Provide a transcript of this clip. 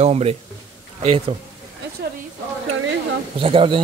Hombre, esto. Es chorizo. Chorizo. O sea que lo tenía.